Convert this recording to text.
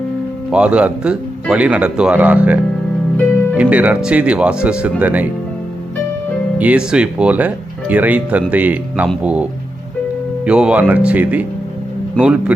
பாதுகாத்து வழி நடத்துவாராக. இன்றைய நற்செய்தி வாச சிந்தனை: இயேசுவை போல இறை தந்தையை நம்புவோம். யோவான் நற்செய்தி நூல்.